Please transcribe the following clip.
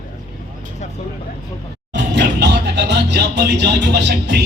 ಕರ್ನಾಟಕ ರಾಜ್ಯ ಬಲಿಜ ಯುವ ಶಕ್ತಿ.